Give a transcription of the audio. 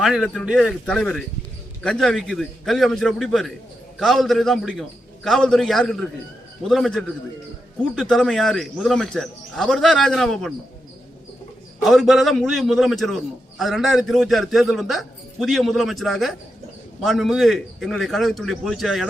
மாநிலத்தினுடைய தலைவர் கஞ்சா விற்குது, கல்வி அமைச்சரை பிடிப்பாரு, காவல்துறை தான் பிடிக்கும். காவல்துறைக்கு யார்கிட்ட இருக்கு? முதலமைச்சர் இருக்குது. கூட்டு தலைமை யாரு? முதலமைச்சர். அவர் தான் ராஜினாமா பண்ணணும். அவருக்கு பதிலாக தான் முழு முதலமைச்சர் வரணும். அது 2026 தேர்தல் வந்தால் புதிய முதலமைச்சராக மாண்புமிகு எங்களுடைய கழகத்தினுடைய பொதுச் செயலாளர்.